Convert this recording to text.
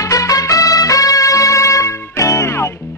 (no speech)